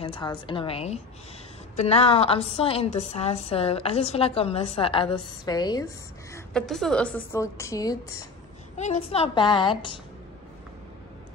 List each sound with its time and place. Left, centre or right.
0.0 s a woman's voice: centre
6.3 s a woman's voice: centre